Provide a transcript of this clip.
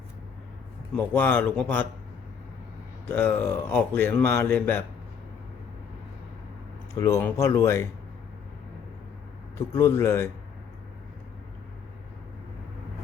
บอกว่าหลวงพ่อพัด ออกเหรียญมาเรียนแบบ หลวงพ่อรวย ทุกรุ่นเลย